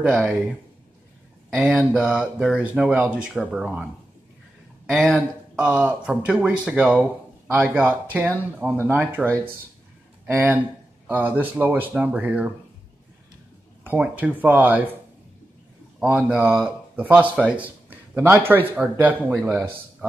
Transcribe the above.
Day, and there is no algae scrubber on. And from 2 weeks ago, I got 10 on the nitrates, and this lowest number here, 0.25 on the phosphates. The nitrates are definitely less.